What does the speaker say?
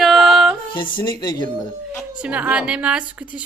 Kesinlikle girmez. Şimdi annemler Scottish.